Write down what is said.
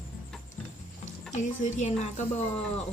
ไอ้ที่ซื้อเทียนมาก็บอก